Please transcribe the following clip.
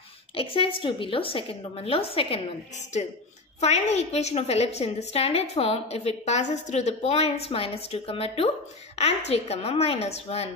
Exercise 2 below second రోమన్లో second one. Next, find the equation of ellipse in the standard form if it passes through the points -2, 2 and 3, -1.